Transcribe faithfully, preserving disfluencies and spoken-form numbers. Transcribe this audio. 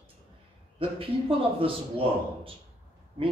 The people of this world,